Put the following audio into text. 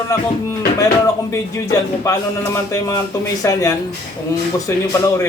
Mayroon akong video dyan kung paano na naman tayo mga tumisa niyan. Kung gusto niyo panoorin.